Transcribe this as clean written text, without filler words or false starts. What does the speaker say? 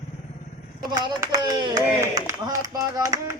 Bharat Mahatma Gandhi.